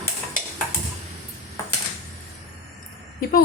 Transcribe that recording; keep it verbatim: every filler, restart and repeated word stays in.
இப்போ.